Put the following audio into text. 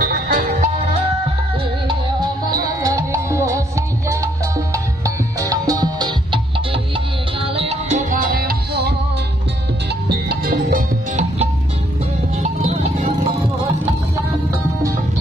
(no speech)